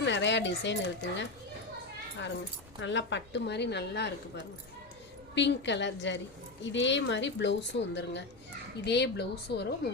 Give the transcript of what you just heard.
நிறையா டிசைன் இருக்குங்க. பாருங்க, நல்லா பட்டு மாதிரி நல்லா இருக்குது பாருங்க. Pink colour zari. இதே மாதிரி ப்ளவுஸும் வந்துருங்க. இதே ப்ளவுஸும் வரும்.